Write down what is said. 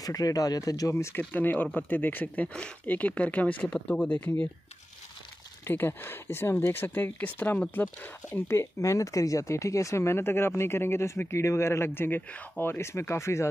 Rate आ जाता है। जो हम इसके तने और पत्ते देख सकते हैं, एक एक करके हम इसके पत्तों को देखेंगे, ठीक है। इसमें हम देख सकते हैं कि किस तरह मतलब इन पे मेहनत करी जाती है, ठीक है। इसमें मेहनत अगर आप नहीं करेंगे तो इसमें कीड़े वगैरह लग जाएंगे और इसमें काफ़ी ज़्यादा।